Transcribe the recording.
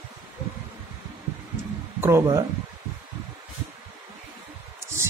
Crowbar.